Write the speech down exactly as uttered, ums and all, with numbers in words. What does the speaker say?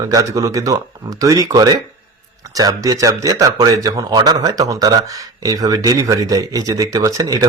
গাছগুলো কিন্তু তৈরি করে চাপ দিয়ে চাপ দিয়ে, তারপরে যখন অর্ডার হয় তখন তারা এইভাবে ডেলিভারি দেয়। এই যে দেখতে পাচ্ছেন, এটা।